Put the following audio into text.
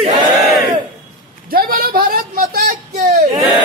जय बोलो भारत माता के।